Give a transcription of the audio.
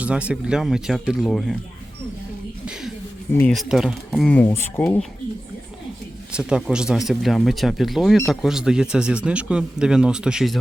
Засіб для миття підлоги. Містер Мускул. Це також засіб для миття підлоги, також, здається, зі знижкою 96.